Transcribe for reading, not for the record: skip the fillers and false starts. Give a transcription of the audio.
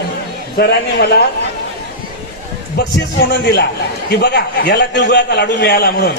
सरांनी मला बक्षीस म्हणून दिला की बघा, याला तिळगुळाचा लाडू मिळाला म्हणून.